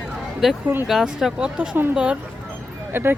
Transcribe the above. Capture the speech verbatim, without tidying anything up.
দেখুন গাছটা কত সুন্দর। এটা।